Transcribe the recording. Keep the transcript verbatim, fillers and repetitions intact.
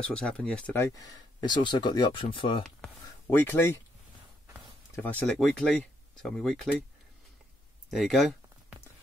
That's what's happened yesterday. It's also got the option for weekly. So if I select weekly, tell me weekly. There you go.